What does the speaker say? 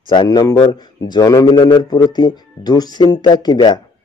4 নম্বর, যৌনমিলনের প্রতি দুশ্চিন্তা কিংবা